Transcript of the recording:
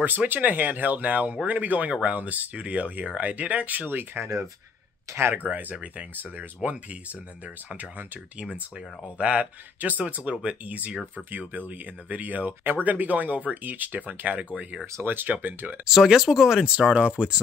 We're switching to handheld now, and we're going to be going around the studio here. I did actually kind of categorize everything, so there's One Piece, and then there's Hunter x Hunter, Demon Slayer, and all that, just so it's a little bit easier for viewability in the video. And we're going to be going over each different category here, so let's jump into it. So I guess we'll go ahead and start off with some